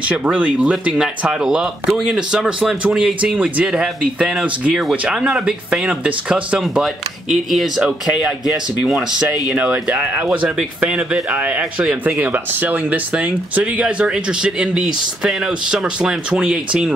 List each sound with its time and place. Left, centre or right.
0.1 s speech: centre